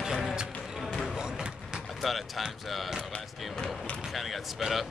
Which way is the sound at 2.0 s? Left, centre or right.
Centre.